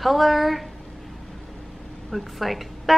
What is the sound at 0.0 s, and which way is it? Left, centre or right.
Speech, centre.